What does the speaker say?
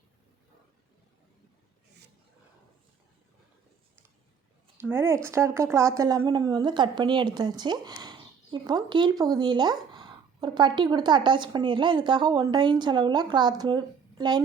இந்த மாதிரி எக்ஸ்ட்ரா இருக்க கிளாத் எல்லாமே நம்ம வந்து கட் பண்ணி எடுத்தாச்சு. இப்போ கீழ்ப்பகுதியில் ஒரு பட்டி கொடுத்து அட்டாச் பண்ணிடலாம். இதுக்காக 1.5 இன்ச் அளவில் கிளாத் லைனிங்.